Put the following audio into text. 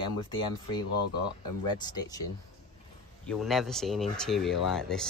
Again with the M3 logo and red stitching. You'll never see an interior like this.